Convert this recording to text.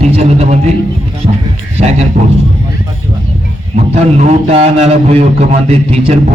టీచర్లు ఎంతమంది? Sanction post మొత్తం 141 మంది టీచర్.